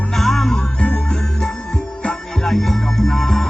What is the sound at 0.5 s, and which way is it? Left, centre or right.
Music, left.